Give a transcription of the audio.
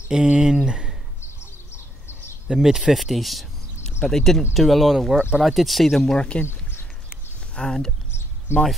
In the mid-50s, but they didn't do a lot of work, but I did see them working, and my